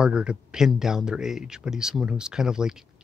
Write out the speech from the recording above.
Harder to pin down their age, but he's someone who's kind of like